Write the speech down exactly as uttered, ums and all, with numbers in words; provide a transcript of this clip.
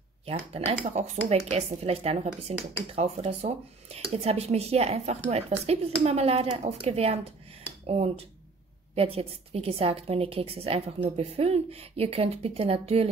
Ja, dann einfach auch so wegessen, vielleicht da noch ein bisschen Schoki drauf oder so. Jetzt habe ich mir hier einfach nur etwas Ribisel-Marmelade aufgewärmt und werde jetzt, wie gesagt, meine Kekse einfach nur befüllen. Ihr könnt bitte natürlich